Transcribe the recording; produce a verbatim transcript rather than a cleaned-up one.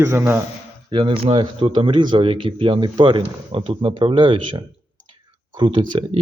Різана, я не знаю, хто там різав, який п'яний парень, а тут направляюча крутиться.